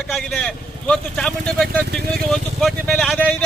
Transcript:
ಆಗಿದೆ. ಇವತ್ತು ಚಾಮುಂಡಿ ಬೆಟ್ಟ ತಿಂಗಳಿಗೆ 1 ಕೋಟಿ ಮೇಲೆ ಆದಾಯ ಇದೆ.